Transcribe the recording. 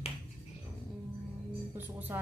Gusto ko sana.